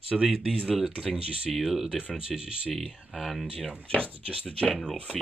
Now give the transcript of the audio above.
So these are the little things you see, the little differences you see, and you know, just the general feel.